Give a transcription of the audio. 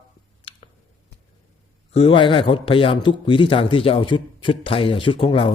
คือว่าง่ายๆเขาพยายามทุกวิธีทางที่จะเอาชุดไทยเนี่ยชุดของเรา